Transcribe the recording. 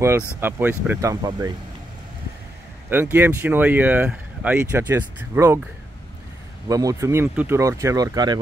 Naples, apoi spre Tampa Bay. Încheiem și noi aici acest vlog. Vă mulțumim tuturor celor care